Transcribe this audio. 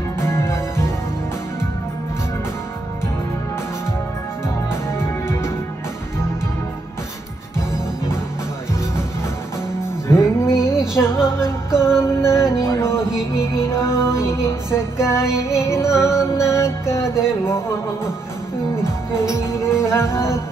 Take me joy こんなにも広い世界の中でも浮いている。